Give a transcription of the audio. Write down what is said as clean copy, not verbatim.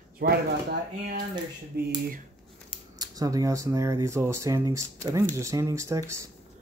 It's right about that, and there should be something else in there. These little sanding, I think these are sanding sticks.